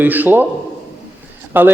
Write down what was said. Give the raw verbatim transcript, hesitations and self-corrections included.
Йшло. Але